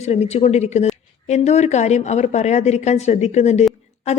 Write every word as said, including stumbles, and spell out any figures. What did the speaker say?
ശ്രമിച്ചുകൊണ്ടിരിക്കുന്നത്. എന്തോ ഒരു കാര്യം അവർ പറയാതിരിക്കാൻ ശ്രദ്ധിക്കുന്നുണ്ട്. അത്.